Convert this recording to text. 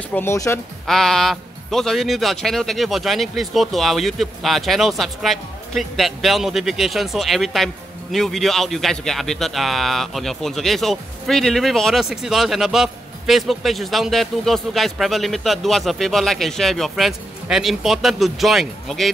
Promotion. Those of you new to our channel, thank you for joining. Please go to our YouTube channel, subscribe, click that bell notification so every time new video out, you guys will get updated on your phones. Okay, so free delivery for order $60 and above. Facebook page is down there, Two Girls Two Guys Private Limited. Do us a favor, like and share with your friends. And important to join, okay?